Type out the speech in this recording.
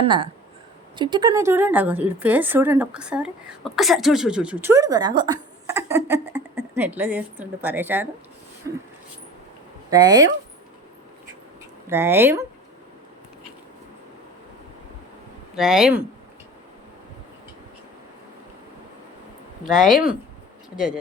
అన్న చిట్టి కన్నా చూడండి, అగో వీడి ఫేస్ చూడండి ఒక్కసారి, ఒక్కసారి చూడు చూడు చూడు చూడు చూడు రాగో ఎట్లా చేస్తుండు పరేషాను. Rhyme rhyme rhyme rhyme. అదే.